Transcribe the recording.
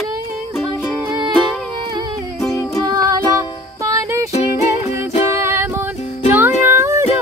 ভাসে, দীঘলা পানশিরে যেমন নয়া।